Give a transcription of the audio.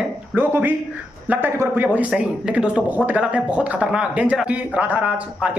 लोगों को भी लगता है कि गोरखपुरिया भौजी सही है, लेकिन दोस्तों बहुत गलत है, बहुत खतरनाक, डेंजर की राधा राज आर के।